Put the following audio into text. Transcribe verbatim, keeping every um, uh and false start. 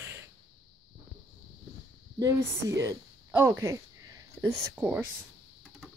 Let me see it. Oh, okay. This course.